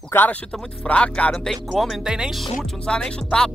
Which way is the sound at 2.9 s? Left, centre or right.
Centre.